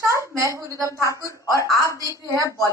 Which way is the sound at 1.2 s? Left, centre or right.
Left.